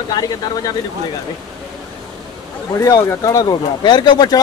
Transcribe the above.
गाड़ी का दरवाजा भी नहीं खुलेगा अभी। बढ़िया हो गया, कड़क हो गया, पैर के ऊपर चढ़ा।